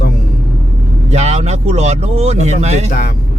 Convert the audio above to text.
ยาวนะครูหลอดนู่นเห็นไหม ติดตาม